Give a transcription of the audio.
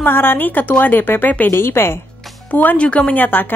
Maharani, Ketua DPP PDIP. Puan juga menyatakan